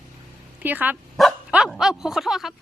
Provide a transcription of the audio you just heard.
พี่ครับโอ้โอ้ขอโทษครับ